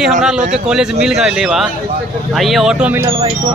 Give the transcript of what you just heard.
हमरा लोग के कॉलेज मिल गए बा। आइए ऑटो मिलल बा।